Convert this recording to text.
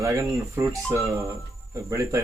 Dragon fruits ಬೆಳೀತಾ.